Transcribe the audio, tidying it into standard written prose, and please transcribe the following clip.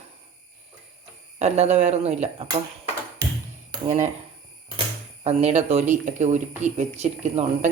അല്ലാതെ വേറൊന്നുമില്ല. അപ്പം ഇങ്ങനെ പന്നിയുടെ തൊലി ഒക്കെ ഉരുക്കി വെച്ചിരിക്കുന്നുണ്ടെങ്കിൽ.